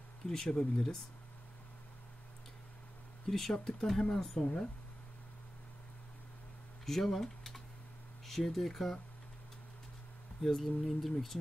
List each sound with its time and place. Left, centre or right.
0.3 s speech: centre
3.3 s speech: centre
6.9 s speech: centre
10.4 s speech: centre